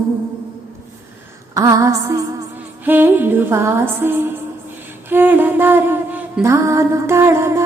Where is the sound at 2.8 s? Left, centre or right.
Right.